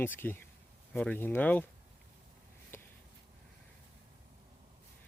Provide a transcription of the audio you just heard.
Оригінал.